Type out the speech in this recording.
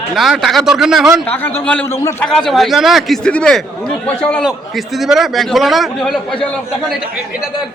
না, টাকার দরকার না এখন। টাকার দরকার হলে উনার টাকা আছে ভাই। না না, কিস্তি দিবে। উনি পয়সাওয়ালা লোক। কিস্তি দিবে না, ব্যাংক খোলা না। উনি হলো পয়সাওয়ালা লোক। দেখেন, এটা দেখেন।